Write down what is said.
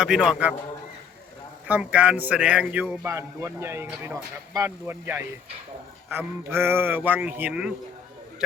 พี่น้องครับ ทำการแสดงอยู่บ้านดวนใหญ่ครับพี่น้องครับ บ้านดวนใหญ่ อำเภอวังหิน